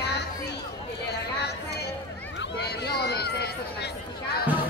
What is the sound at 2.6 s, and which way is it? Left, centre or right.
Chatter, left.